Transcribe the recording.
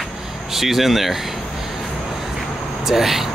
She's in there. Dang.